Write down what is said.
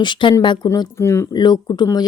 অনুষ্ঠান বা কোনো লোক কুটুম্ব।